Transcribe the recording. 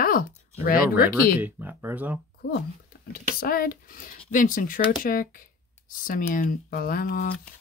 Red rookie. Mat Barzal. Cool. Put that one to the side. Vincent Trocheck, Semyon Varlamov.